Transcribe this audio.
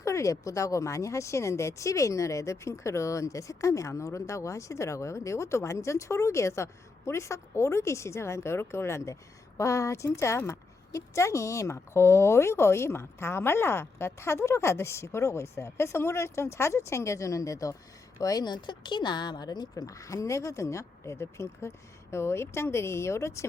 예쁘다고 많이 하시는데 집에 있는 레드핑클은 이제 색감이 안 오른다고 하시더라고요. 근데 이것도 완전 초록이어서 물이 싹 오르기 시작하니까 이렇게 올랐는데, 와, 진짜 막 잎장이 막 거의 막 다 말라 타들어가듯이 그러고 있어요. 그래서 물을 좀 자주 챙겨주는데도 이 아이는 특히나 마른 잎을 많이 내거든요. 레드핑클 요 잎장들이 요렇지.